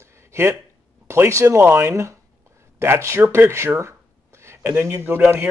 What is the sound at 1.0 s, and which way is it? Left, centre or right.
Speech, right.